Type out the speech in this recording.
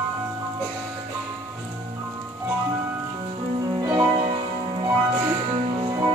(no speech)